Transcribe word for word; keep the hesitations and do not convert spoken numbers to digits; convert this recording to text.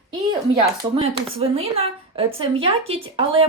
І м'ясо. У мене тут свинина, е, це м'якіть, але